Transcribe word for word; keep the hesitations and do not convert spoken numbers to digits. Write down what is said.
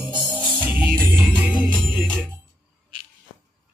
ഈ രേഖ.